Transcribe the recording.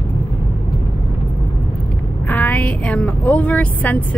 I am oversensitive.